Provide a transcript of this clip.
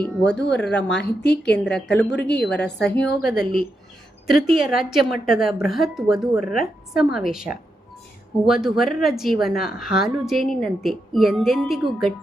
ವಧುವರರ ಮಾಹಿತಿ ಕೇಂದ್ರ ಕಲಬುರಗಿ ಇವರ ಸಹಯೋಗದಲ್ಲಿ ತೃತೀಯ ರಾಜ್ಯ ಮಟ್ಟದ ಬೃಹತ್ ವಧುವರರ ಸಮಾವೇಶ. ವಧುವರರ ಜೀವನ ಹಾಲು ಜೇನಿನಂತೆ ಎಂದೆಂದಿಗೂ ಗಟ್ಟಿ.